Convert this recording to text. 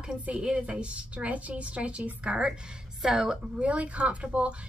You can see it is a stretchy, stretchy skirt. So really comfortable.